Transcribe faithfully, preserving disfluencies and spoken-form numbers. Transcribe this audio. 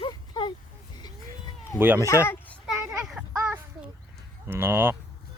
Bujamy się? Dla czterech osób. No.